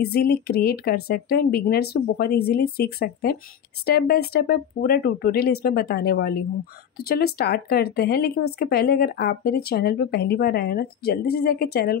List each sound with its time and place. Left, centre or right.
0.0 s speech: left